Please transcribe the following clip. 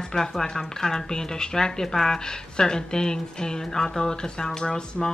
But I feel like I'm kind of being distracted by certain things, and although it could sound real small,